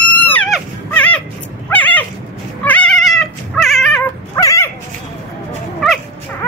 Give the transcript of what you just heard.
(no speech)